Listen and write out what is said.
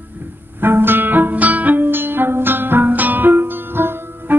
(no speech)